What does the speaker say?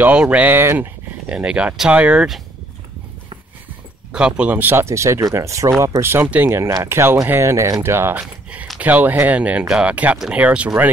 All ran, and they got tired. A couple of them thought they said they were going to throw up or something, and Callahan and Captain Harris were running.